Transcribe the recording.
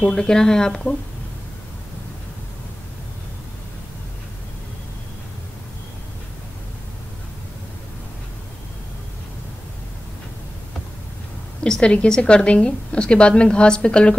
छोड़ देना है आपको। इस तरीके से कर देंगे। उसके बाद में घास पे कलर।